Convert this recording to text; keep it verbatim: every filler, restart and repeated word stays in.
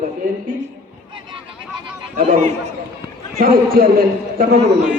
BNP এবং সাবেক chairman Chapapur.